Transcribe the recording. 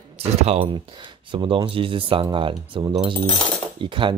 知道什么东西是商案，什么东西一看。